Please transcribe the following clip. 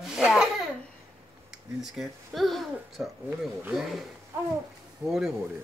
Ja. Lille skat. Så rolig, rolig, ikke? Rolig, rolig.